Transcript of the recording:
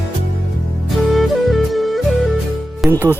কিন্তু।